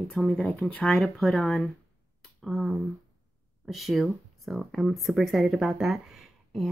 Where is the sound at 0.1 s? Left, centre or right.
Centre.